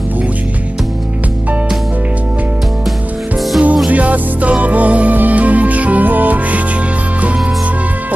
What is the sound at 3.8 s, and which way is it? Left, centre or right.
Music, right.